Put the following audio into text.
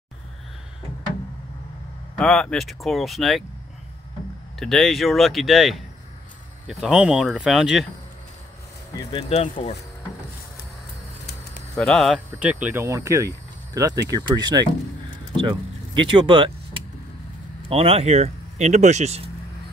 All right, Mr. Coral Snake. Today's your lucky day. If the homeowner had found you, you'd been done for. But I particularly don't want to kill you because I think you're a pretty snake. So get your butt on out here in the bushes.